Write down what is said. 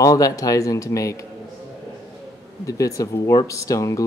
All that ties in to make the bits of warpstone